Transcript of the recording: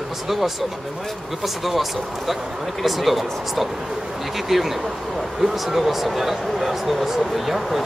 Посадова особа. Ви посадова особа, так? Посадова. Стоп. Який керівник? Ви посадова особа, так? Посадова особа. Я хочу.